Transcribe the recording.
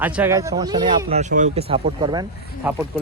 আচ্ছা গাইস, সমস্যা নেই, আপনারা সবাই ওকে সাপোর্ট করবেন, সাপোর্ট।